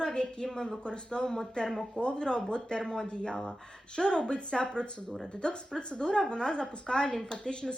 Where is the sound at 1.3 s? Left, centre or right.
Centre.